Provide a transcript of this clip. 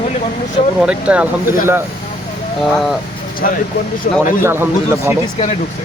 এখন অনেকটাই আলহামদুলিল্লাহ, অনেকটা আলহামদুলিল্লাহ ভালো।